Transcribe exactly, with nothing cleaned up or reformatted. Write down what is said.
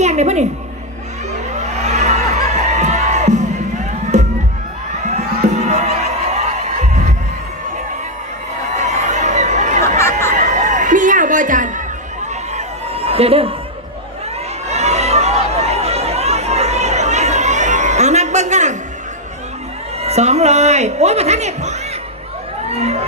งเลยปะนี่ มียาวบ่อาจารย์ เดี๋ยวเด้อ เอานับเบิ้งกันนะ สองร้อยโอ้ยมาท่านเนี่ยพอ